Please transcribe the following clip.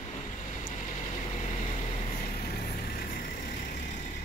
(no speech)